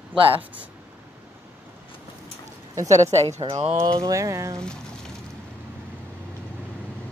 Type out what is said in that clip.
Left. Instead of saying turn all the way around.